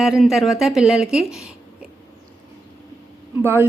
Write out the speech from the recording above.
చల్లారిన తర్వాత పిల్లలకి బాల్.